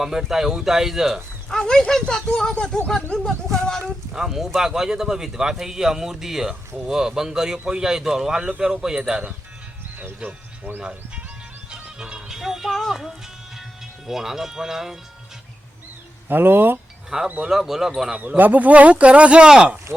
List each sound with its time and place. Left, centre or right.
0.0 s speech: centre
1.5 s speech: centre
4.1 s speech: centre
10.2 s speech: right
10.8 s speech: centre
11.7 s music: centre
12.9 s speech: centre
16.3 s speech: right
17.2 s speech: right
17.5 s speech: centre
18.3 s speech: right; by 19.8 s centre